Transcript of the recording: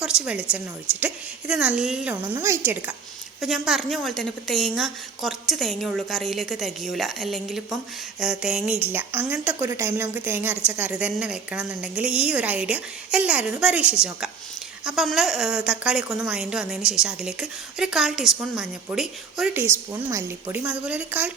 കുറച്ച് വെളിച്ചെണ്ണ ഒഴിച്ചിട്ട് ഇത് നല്ലോണം ഒന്ന് വഴറ്റിയെടുക്കാം. അപ്പോൾ ഞാൻ പറഞ്ഞ പോലെ തന്നെ ഇപ്പോൾ തേങ്ങ കുറച്ച് തേങ്ങയുള്ളൂ, കറിയിലേക്ക് തികയൂല, അല്ലെങ്കിൽ ഇപ്പം തേങ്ങ ഇല്ല, അങ്ങനത്തെ ഒക്കെ ഒരു ടൈമിൽ നമുക്ക് തേങ്ങ അരച്ച കറി തന്നെ വെക്കണം എന്നുണ്ടെങ്കിൽ ഈ ഒരു ഐഡിയ എല്ലാവരും ഒന്ന് പരീക്ഷിച്ച് നോക്കാം. അപ്പോൾ നമ്മൾ തക്കാളിയൊക്കെ ഒന്ന് വഴണ്ട് വന്നതിന് ശേഷം അതിലേക്ക് ഒരു 1/4 ടീസ്പൂൺ മഞ്ഞൾപ്പൊടി, 1 ടീസ്പൂൺ മല്ലിപ്പൊടിയും അതുപോലെ ഒരു 1/4